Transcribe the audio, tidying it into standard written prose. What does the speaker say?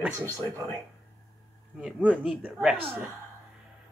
Get some sleep, honey. Yeah, we'll need the rest.